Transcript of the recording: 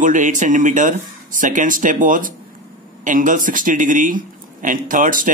Equal to 8 centimeter. Second step was angle 60 degree and third step.